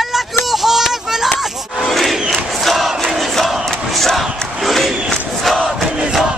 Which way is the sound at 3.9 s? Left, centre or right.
Centre.